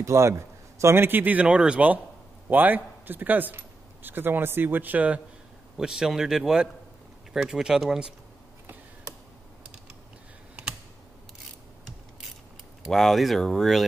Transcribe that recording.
Plug. So I'm going to keep these in order as well. Why? Just because. Just because I want to see which cylinder did what compared to which other ones. Wow, these are really